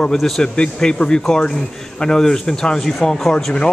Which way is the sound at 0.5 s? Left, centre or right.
Left.